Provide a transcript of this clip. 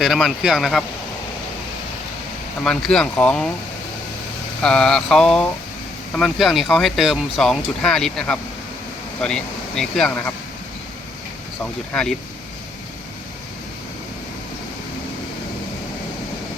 ติมน้ำมันเครื่องนะครับ น้ำมันเครื่องของ เขา น้ำมันเครื่องนี้เขาให้เติม 2.5 ลิตรนะครับ ตัวนี้ในเครื่องนะครับ 2.5 ลิตร